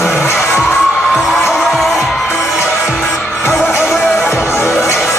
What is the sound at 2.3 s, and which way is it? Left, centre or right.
Music, left.